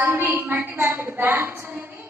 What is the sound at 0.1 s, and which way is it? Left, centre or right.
A woman's voice, right.